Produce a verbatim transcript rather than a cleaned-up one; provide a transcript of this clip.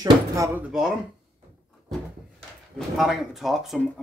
Sure it's padded at the bottom. There's padding at the top, so I'm